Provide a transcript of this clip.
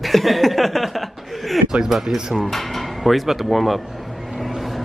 So he's about to hit some, or he's about to warm up.